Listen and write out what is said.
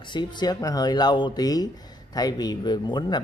Ship siếc nó hơi lâu tí, thay vì muốn là.